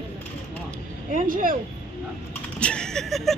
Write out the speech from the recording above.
Angel.